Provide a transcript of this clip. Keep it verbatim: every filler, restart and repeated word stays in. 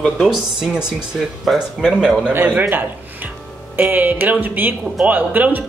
Docinha, assim, que você parece comendo mel, né, mãe? É verdade. É, grão de bico, ó, o grão de